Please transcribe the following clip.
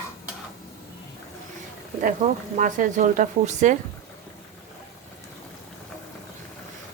দেখো মাছের ঝোলটা ফুটছে।